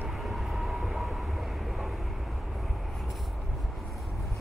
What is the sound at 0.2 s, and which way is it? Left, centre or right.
Train, centre.